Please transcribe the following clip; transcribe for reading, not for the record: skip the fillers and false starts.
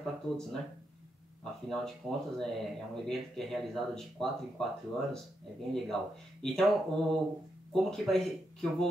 Para todos, né? Afinal de contas, é um evento que é realizado de 4 em 4 anos, é bem legal. Então, como que eu vou